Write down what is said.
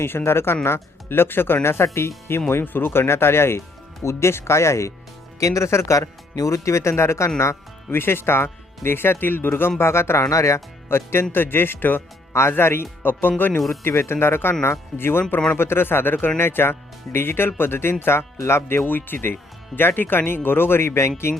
पेन्शनधारकांना लक्ष्य करण्यासाठी ही मोहीम सुरू करण्यात आली आहे. उद्देश काय आहे? केंद्र सरकार निवृत्तीवेतनधारकांना, विशेषतः देशातील दुर्गम भागात राहणाऱ्या अत्यंत ज्येष्ठ, आजारी, अपंग निवृत्तीवेतनधारकांना जीवन प्रमाणपत्र सादर करण्याच्या डिजिटल पद्धतींचा लाभ देऊ इच्छिते. ज्या ठिकाणी घरोघरी बँकिंग.